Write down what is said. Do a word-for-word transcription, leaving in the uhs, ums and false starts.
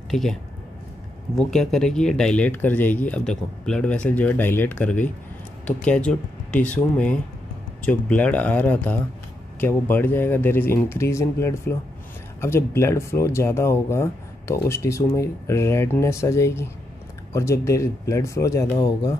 ठीक है, वो क्या करेगी, ये डायलेट कर जाएगी। अब देखो ब्लड वेसल जो है डायलेट कर गई, तो क्या जो टिश्यू में जो ब्लड आ रहा था क्या वो बढ़ जाएगा? There is increase in blood flow. अब जब ब्लड फ्लो ज़्यादा होगा तो उस टिश्यू में रेडनेस आ जाएगी, और जब there blood flow ज़्यादा होगा।